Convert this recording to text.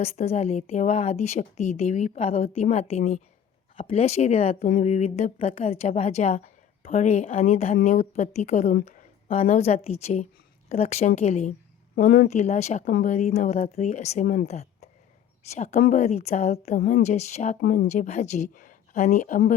झाले, तेव्हा आदिशक्ती देवी पार्वती मातेने आपल्या शरीरातून विविध प्रकारच्या भाज्या, फळे आणि धान्य उत्पत्ती करून मानवजातीचे रक्षण केले. म्हणून तिला शाकंभरी नवरात्री असे म्हणतात. शाकंभरीचा अर्थ म्हणजे शाक म्हणजे भाजी आणि.